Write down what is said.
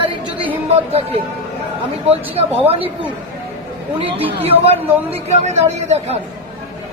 তারিখ যদি হিম্মত থাকে, আমি বলছি না ভবানীপুর, উনি দ্বিতীয়বার নন্দীগ্রামে দাঁড়িয়ে দেখান।